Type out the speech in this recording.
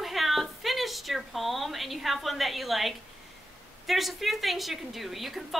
Have finished your poem and you have one that you like, there's a few things you can do. You can